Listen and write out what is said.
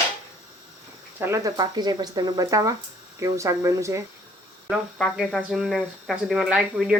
ચાલો તો પાકી જાય પછી તમને બતાવવા કેવું શાક બન્યું છે. ચાલો, પાકે ત્યાં સુધીમાં લાઈક વિડીયો.